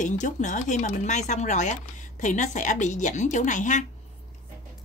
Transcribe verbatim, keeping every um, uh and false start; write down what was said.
Chút nữa khi mà mình may xong rồi á thì nó sẽ bị rãnh chỗ này ha.